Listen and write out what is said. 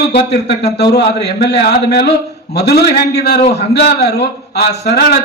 ಗೊತ್ತಿರ್ತಕ್ಕಂಥವ್ರು. ಆದ್ರೆ MLA ಆದ್ಮೇಲೂ ಮೊದಲು ಹೆಂಗಿದಾರೋ ಹಂಗಾದಾರು. ಆ ಸರಳ.